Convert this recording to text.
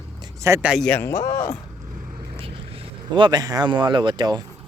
สายตาเอียงบ่ ว่าไปหาหมอแล้วบ่เจ้า